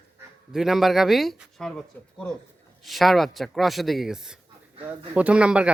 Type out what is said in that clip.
দুই নাম্বার গাভী। ষাঁড় বাচ্চা, ক্রস। ষাঁড় বাচ্চা, ক্রসের দিকে গেছে। প্রথম নাম্বার।